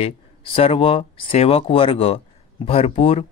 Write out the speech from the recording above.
सर्व सेवक वर्ग भरपूर.